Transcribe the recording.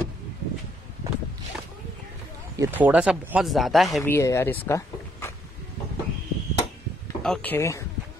ये थोड़ा सा बहुत ज़्यादा हैवी है यार इसका। ओके।